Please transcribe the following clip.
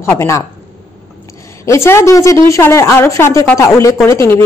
হবে না। এছাড়া 2002 সালের আরব শান্তির কথা উল্লেখ করে তিনি।